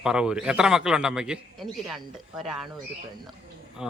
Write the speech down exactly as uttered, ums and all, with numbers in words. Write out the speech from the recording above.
പറവൂര്. എത്ര മക്കളുണ്ട് അമ്മയ്ക്ക്? എനിക്ക് രണ്ട്, ഒരാണും ഒരു പെണ്ണും. ആ.